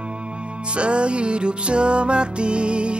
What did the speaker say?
Sehidup semati.